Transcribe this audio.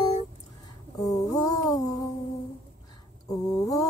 Ooh, ooh.